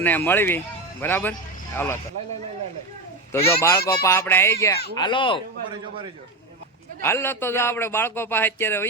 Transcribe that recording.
ને મળવી, બરાબર? હાલો તો જો બાળકો પા આપણે આવી ગયા. હાલો હાલો, તો જો આપણે બાળકો પાસે અત્યારે.